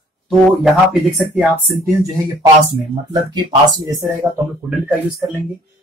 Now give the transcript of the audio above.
तो यहाँ पे देख सकते हैं आप सेंटेंस जो है ये पास्ट में, मतलब कि पास्ट में जैसे रहेगा तो हम लोग कुडंट का यूज कर लेंगे।